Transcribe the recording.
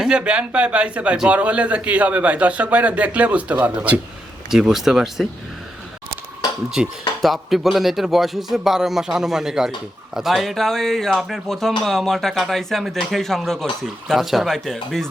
যে ব্যান্ড পাই পাইছে ভাই, বড় হলে যে কি হবে ভাই, দর্শক ভাইরা দেখলে বুঝতে পারবে ভাই। জি জি বুঝতে পারছি। জি, তো আপনি বললেন এটার বয়স হয়েছে 12 মাস আনুমানিক আর কি। আচ্ছা ভাই, এটা ওই আপনার প্রথম মলটা কাটাইছে, আমি দেখেই সংগ্রহ করছি গারস্থর বাড়িতে বীজ।